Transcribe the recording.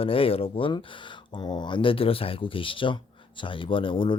여러분 안내드려서 알고 계시죠? 자, 이번에 오늘.